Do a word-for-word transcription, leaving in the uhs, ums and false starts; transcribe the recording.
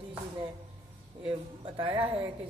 जी ने ये बताया है कि।